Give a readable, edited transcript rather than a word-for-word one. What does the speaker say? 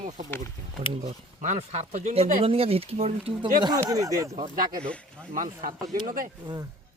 সব করতে হয়। কঠিন পর। মানুষ স্বার্থের জন্য দেয়। এগুলো নিয়ে হিটকি পড়বি তুই তো। যে কোনো জিনিস দে, ধর যাকে দোক, মানুষ স্বার্থের জন্য দেয়।